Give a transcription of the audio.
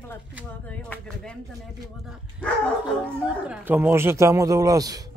Tu da je ogrebem da ne bi voda ušla unutra. To može tamo da ulazi.